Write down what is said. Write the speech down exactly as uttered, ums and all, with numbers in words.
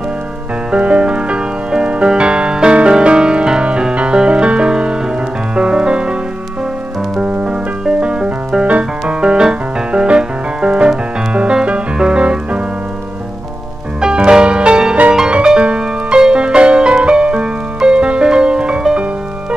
(no speech)